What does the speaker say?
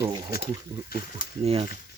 โอ้โห เนี่ย